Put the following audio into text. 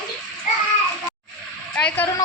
काय करू.